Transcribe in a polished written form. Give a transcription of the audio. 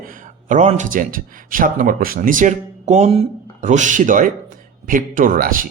Röntgen. 7 নম্বর প্রশ্ন, নিচের কোন রশ্মিদ্বয় ভেক্টর রাশি?